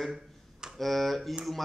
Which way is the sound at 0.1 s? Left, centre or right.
Centre.